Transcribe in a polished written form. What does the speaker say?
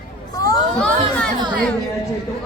જઈ રહ્યા છે તો.